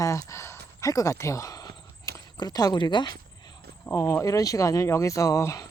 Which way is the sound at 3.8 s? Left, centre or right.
Left.